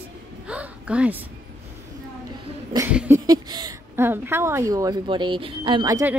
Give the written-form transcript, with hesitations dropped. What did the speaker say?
Guys. How are you all, everybody? I don't know.